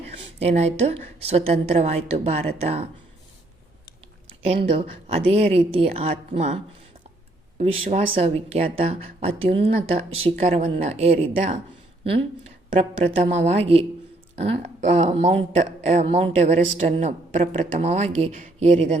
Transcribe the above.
ಏನಾಯಿತು? ಸ್ವತಂತ್ರವಾಯಿತು ಭಾರತ ಎಂದು. ಅದೇ ರೀತಿ ಆತ್ಮ ವಿಶ್ವಾಸ ವಿಖ್ಯಾತ ಅತ್ಯುನ್ನತ ಶಿಖರವನ್ನು ಏರಿದ, ಪ್ರಪ್ರಥಮವಾಗಿ ಮೌಂಟ್ ಎವರೆಸ್ಟನ್ನು ಪ್ರಪ್ರಥಮವಾಗಿ ಏರಿದ.